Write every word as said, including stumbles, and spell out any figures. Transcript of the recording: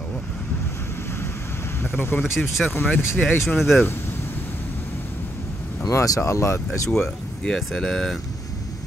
أنا كنقول لكم داكشي باش تشاركوا معايا داكشي اللي عايشو أنا دابا. ما شاء الله الأجواء يا سلام.